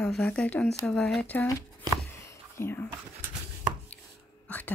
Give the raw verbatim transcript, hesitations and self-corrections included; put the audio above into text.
Wackelt und so weiter. Ja. Ach,